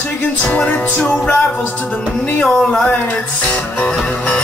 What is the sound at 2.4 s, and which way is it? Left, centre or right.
Speech, centre.